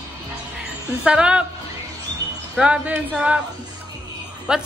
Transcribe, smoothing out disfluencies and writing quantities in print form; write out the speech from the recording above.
Ang sarap! Grabe, ang sarap. What's